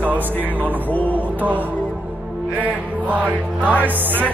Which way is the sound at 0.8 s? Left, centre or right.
Left.